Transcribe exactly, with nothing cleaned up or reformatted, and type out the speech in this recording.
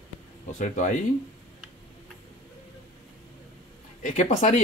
Lo suelto ahí. ¿Qué pasaría?